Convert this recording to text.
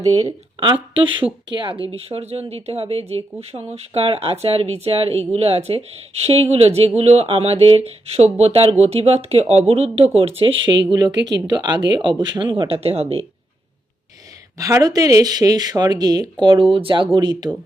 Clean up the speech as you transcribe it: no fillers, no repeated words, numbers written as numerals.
আমাদের আত্মসুখকে আগে বিসর্জন দিতে হবে। যে কুসংস্কার, আচার বিচার এগুলো আছে, সেইগুলো যেগুলো আমাদের সভ্যতার গতিপথকে অবরুদ্ধ করছে, সেইগুলোকে কিন্তু আগে অবসান ঘটাতে হবে। ভারতের সেই স্বর্গে করো জাগরিত।